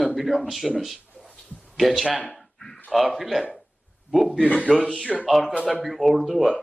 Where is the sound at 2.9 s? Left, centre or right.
Centre.